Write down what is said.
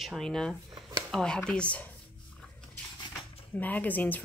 China. Oh, I have these magazines.